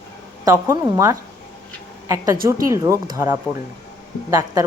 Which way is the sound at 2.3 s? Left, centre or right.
Right.